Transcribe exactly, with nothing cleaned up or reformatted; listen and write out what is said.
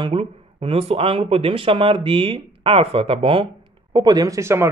Ângulo, o nosso ângulo podemos chamar de alfa, tá bom? Ou podemos chamar.